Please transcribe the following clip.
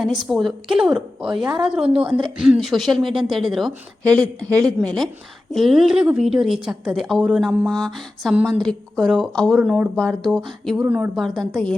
ಅನಿಸ್ಬೋದು. ಕೆಲವರು ಯಾರಾದರೂ ಒಂದು ಅಂದರೆ ಸೋಷಿಯಲ್ ಮೀಡಿಯಾ ಅಂತ ಹೇಳಿದ ಮೇಲೆ ಎಲ್ರಿಗೂ ವೀಡಿಯೋ ರೀಚ್ ಆಗ್ತದೆ. ಅವರು ನಮ್ಮ ಸಂಬಂಧಿಕರು, ಅವರು ನೋಡಬಾರ್ದು, ಇವರು ನೋಡಬಾರ್ದು ಅಂತ.